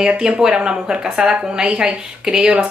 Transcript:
Tiempo era una mujer casada con una hija y quería yo las